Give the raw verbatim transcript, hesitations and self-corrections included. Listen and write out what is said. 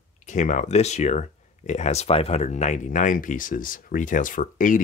Came out this year. It has five hundred ninety-nine pieces, retails for eighty.